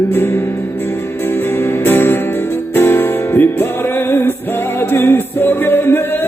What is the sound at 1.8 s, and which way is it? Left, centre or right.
Music, left.